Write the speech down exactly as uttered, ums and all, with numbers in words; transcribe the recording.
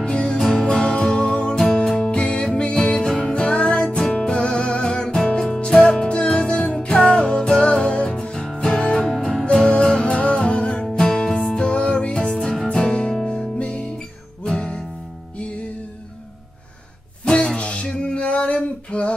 You won't give me the night to burn the chapters uncovered from the heart. Stories to take me with you. This should not imply.